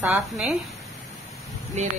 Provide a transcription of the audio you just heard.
साथ में ले रही।